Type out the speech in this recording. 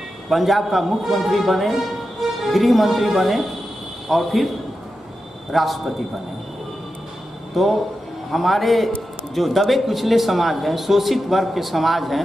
पंजाब का मुख्यमंत्री बने, गृह मंत्री बने और फिर राष्ट्रपति बने। तो हमारे जो दबे कुचले समाज हैं, शोषित वर्ग के समाज हैं।